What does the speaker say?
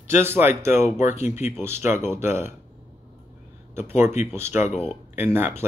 Just like the working people struggle, the poor people struggle in that place.